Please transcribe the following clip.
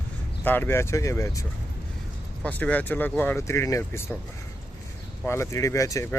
Third batch ఏ batch. First బ్యాచ్లోకి వాడు 3D నేర్పిస్తున్నాడు. వాళ్ళ 3D batch అయిపోయిన.